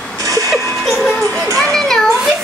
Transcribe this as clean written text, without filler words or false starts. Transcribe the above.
No.